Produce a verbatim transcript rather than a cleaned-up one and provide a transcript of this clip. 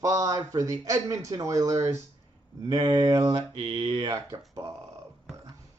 Five for the Edmonton Oilers, Nail Yakupov.